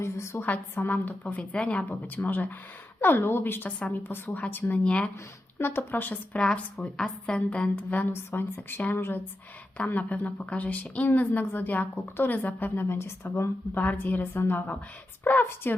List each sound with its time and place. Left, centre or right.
0.0 s a woman's voice: left
0.4 s a woman's voice: left
1.9 s a woman's voice: left
3.8 s a woman's voice: centre
4.4 s a woman's voice: left
4.8 s a woman's voice: centre
5.5 s a woman's voice: left
6.4 s a woman's voice: centre
8.1 s a woman's voice: left
9.7 s a woman's voice: left